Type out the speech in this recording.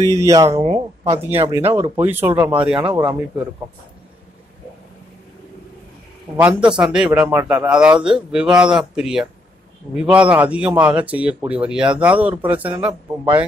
ரீதியாகவும் பார்த்தீங்க அப்படின்னா ஒரு பொய் சொல்கிற மாதிரியான ஒரு அமைப்பு இருக்கும். வந்த சண்டையை விட மாட்டார். அதாவது விவாத பிரியர், விவாதம் அதிகமாக செய்யக்கூடியவர். ஏதாவது ஒரு பிரச்சனைனா.